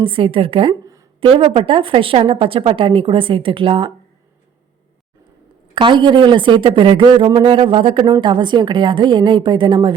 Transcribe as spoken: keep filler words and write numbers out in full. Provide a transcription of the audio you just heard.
சேர்த்துருக்கேன். தேவைப்பட்டால் ஃப்ரெஷ்ஷான பச்சை பட்டாணி கூட சேர்த்துக்கலாம். காய்கறிகளை சேர்த்த பிறகு ரொம்ப நேரம் வதக்கணுன்ட்டு அவசியம் கிடையாது. ஏன்னா இப்போ இதை நம்ம